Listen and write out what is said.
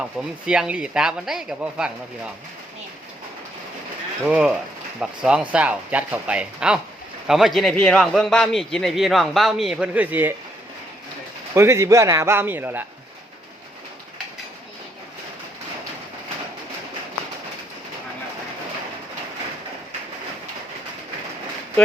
ผมเสียงลี่ตาบันไดก็บ่ฟังเนาะพี่น้อง นี่ โอ้บักสองเศร้าจัดเข้าไป เอ้า เข้ามากินให้พี่น้องเบิ่ง บ่าวมีกินให้พี่น้อง บ่าวมีเพิ่นคือสิเบื่อหน้าบ่าวมีแล้วล่ะ